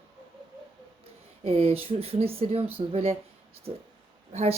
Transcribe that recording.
Şunu hissediyor musunuz? Böyle işte her